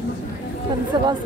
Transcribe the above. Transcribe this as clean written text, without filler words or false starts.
Sabah.